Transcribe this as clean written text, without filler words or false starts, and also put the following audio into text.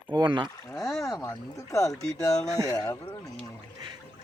ஒவ்வொன்றா. வந்து கழட்டிட்டாலும் அப்புறம் நீ.